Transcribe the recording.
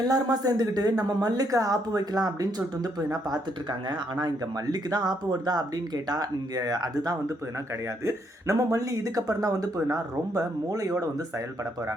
எல்லாருமா சேர்ந்துக்கிட்டு நம்ம மல்லிக்கு ஆப்பு வைக்கலாம் அப்படின்னு சொல்லிட்டு வந்து பார்த்தீங்கன்னா பார்த்துட்டு இருக்காங்க. ஆனா இங்க மல்லிக்கு தான் ஆப்பு வருதா அப்படின்னு கேட்டா, இங்க அதுதான் வந்து பார்த்தீங்கன்னா கிடையாது. நம்ம மல்லி இதுக்கப்புறம் தான் வந்து பார்த்தீங்கன்னா ரொம்ப மூளையோட வந்து செயல்பட போறாங்க.